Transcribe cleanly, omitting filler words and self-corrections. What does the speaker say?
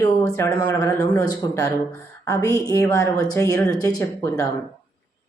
శ్రవణ మంగళవారం నోము నోచుకుంటారు. అవి ఏ వారం వచ్చాయి, ఏ రోజు వచ్చాయి చెప్పుకుందాం.